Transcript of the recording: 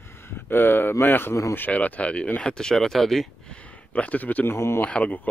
ما ياخذ منهم الشعيرات هذه، لأن حتى الشعيرات هذه راح تثبت انهم حرقوا.